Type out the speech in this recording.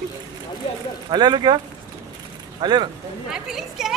Alia, look here. Alia, ma'am. I'm feeling scared.